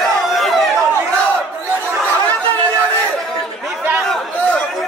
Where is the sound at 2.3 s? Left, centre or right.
Left.